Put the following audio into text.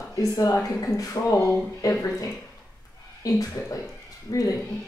Is that I can control everything intricately. It's really